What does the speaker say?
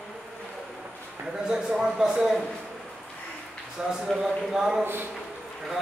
Me kin sek soangen paseng, sasi oaralap en ahlo,